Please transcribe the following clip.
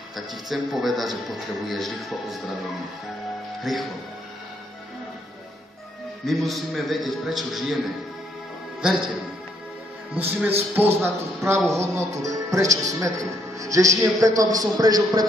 Tak ti chcem povedať, že potrebuješ rýchlo uzdravenie. Rýchlo. My musíme vedieť, prečo žijeme. Verte mi. Musíme spoznať tú pravú hodnotu, prečo sme tu. Že žijem preto, aby som prežil pre